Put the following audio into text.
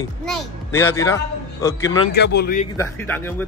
नहीं। नहीं आती ना? और किमरन क्या बोल रही है कि दादी टांगे होंगे।